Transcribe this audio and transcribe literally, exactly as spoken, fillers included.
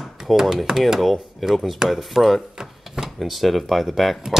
Pull on the handle, it opens by the front instead of by the back part.